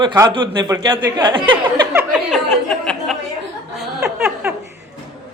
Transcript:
ખાધું જ નહીં, પણ ક્યાંથી ખાય?